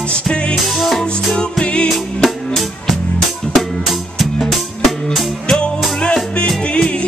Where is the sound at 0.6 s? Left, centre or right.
Centre.